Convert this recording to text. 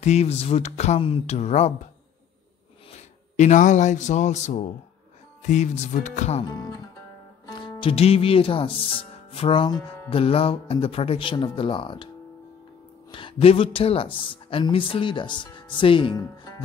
Thieves would come to rob. In our lives also, thieves would come to deviate us from the love and the protection of the Lord. They would tell us and mislead us, saying